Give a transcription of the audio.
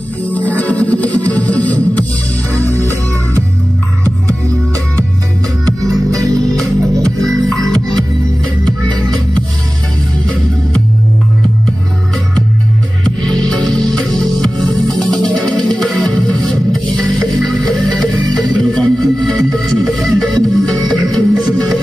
Welcome to DJ Ipul Revolution.